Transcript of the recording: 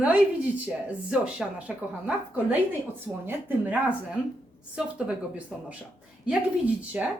No i widzicie, Zosia nasza kochana w kolejnej odsłonie, tym razem softowego biustonosza. Jak widzicie,